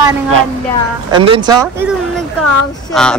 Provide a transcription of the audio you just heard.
എന്താ? ഇതൊന്നും. ആ.